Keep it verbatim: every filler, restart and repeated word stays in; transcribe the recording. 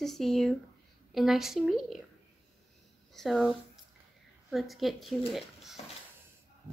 To see you and nice to meet you. So let's get to it.